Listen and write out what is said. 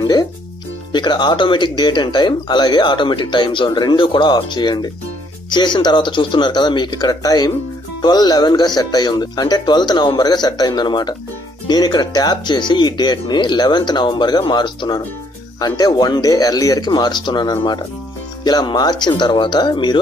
ఇక్కడ automatic date and time అలాగే automatic time zone రెండు కూడా ఆఫ్ చేయండి. చేసిన తర్వాత చూస్తున్నారు కదా, మీకు ఇక్కడ టైం 12:11 గా సెట్ అయ్యి ఉంది, అంటే 12th November గా సెట్ అయింది అనమాట. నేను ఇక్కడ ట్యాప్ చేసి ఈ డేట్ ని 11th November గా మారుస్తున్నాను, అంటే 1 డే ఎర్లియర్ కి మారుస్తున్నాను అనమాట. ఇలా మార్చిన తర్వాత మీరు